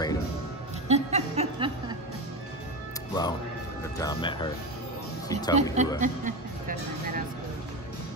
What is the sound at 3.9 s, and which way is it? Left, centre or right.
Speech, centre.